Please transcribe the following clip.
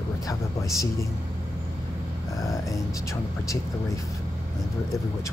Recover by seeding and trying to protect the reef in every which